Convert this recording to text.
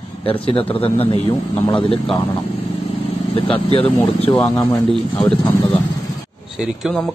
ഇറച്ചിന്റെ അത്ര തന്നെ നെയ്യും നമ്മളതിൽ കാണണം. ഇത് കത്തി അത് മുറിച്ച് വാങ്ങാൻ വേണ്ടി അവർ തന്നതാണ്. ശരിക്കും നമുക്ക്.